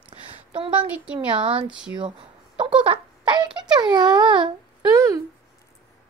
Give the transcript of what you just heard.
똥방귀 끼면 지우 똥꼬가 빨개져요. 응.